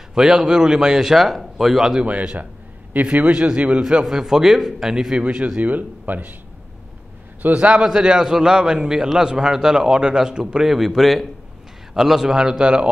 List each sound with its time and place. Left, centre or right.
0.1 s a man's voice: centre
2.0 s a man's voice: right
4.0 s a man's voice: centre
5.1 s a man's voice: right
7.4 s a man's voice: right
7.8 s a man's voice: centre